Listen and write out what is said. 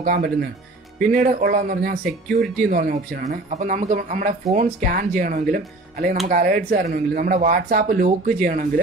നോക്കാൻ പറ്റുന്നതാണ്. പിന്നീട് ഉള്ളതെന്ന് പറഞ്ഞാൽ സെക്യൂരിറ്റി എന്ന് പറഞ്ഞ ഓപ്ഷനാണ്. അപ്പോൾ നമുക്ക് നമ്മുടെ ഫോൺ സ്കാൻ ചെയ്യണമെങ്കിലും അല്ലെങ്കിൽ നമുക്ക് അലേർട്ട്സ് തരണമെങ്കിലും നമ്മുടെ വാട്സാപ്പ് ലോക്ക് ചെയ്യണമെങ്കിലും.